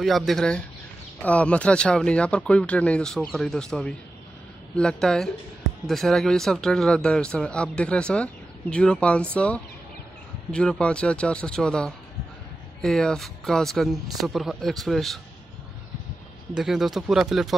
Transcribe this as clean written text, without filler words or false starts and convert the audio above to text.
अभी आप देख रहे हैं मथुरा छावनी, यहाँ पर कोई भी ट्रेन नहीं शो कर रही दोस्तों। अभी लगता है दशहरा की वजह से सब ट्रेन रद्द है इस समय। आप देख रहे हैं इस समय 0500 05 414 AF Kasganj super express. देखें दोस्तों पूरा प्लेटफॉर्म।